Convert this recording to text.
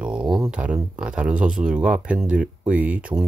다른 선수들과 팬들의.